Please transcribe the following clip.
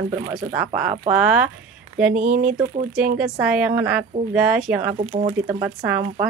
Bermaksud apa-apa. Dan ini tuh kucing kesayangan aku guys, yang aku pungut di tempat sampah.